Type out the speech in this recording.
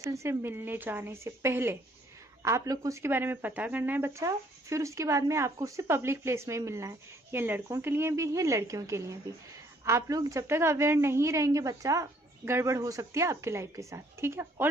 से मिलने जाने से पहले आप लोग को उसके बारे में पता करना है बच्चा, फिर उसके बाद में आपको उससे पब्लिक प्लेस में ही मिलना है। ये लड़कों के लिए भी है, लड़कियों के लिए भी। आप लोग जब तक अवेयर नहीं रहेंगे बच्चा, गड़बड़ हो सकती है आपके लाइफ के साथ, ठीक है। और।